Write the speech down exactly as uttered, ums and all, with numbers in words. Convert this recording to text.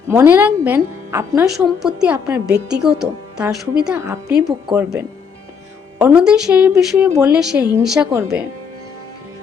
মনে রাখবেন, আপনার সম্পত্তি আপনার ব্যক্তিগত, তার সুবিধা আপনিই ভোগ করবেন। অন্যদের সেই বিষয়ে বললে সে হিংসা করবে।